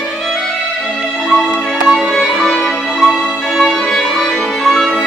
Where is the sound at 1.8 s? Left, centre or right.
Centre.